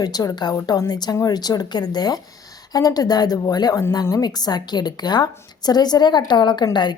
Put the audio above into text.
ഒഴിച്ചു കൊടുക്കാവൂ കേട്ടോ, ഒന്നിച്ചങ്ങ് ഒഴിച്ചു കൊടുക്കരുത്. എന്നിട്ട് ഇതാ ഇതുപോലെ ഒന്നങ്ങ് മിക്സാക്കി എടുക്കുക. ചെറിയ ചെറിയ കട്ടകളൊക്കെ ഉണ്ടായിരിക്കും.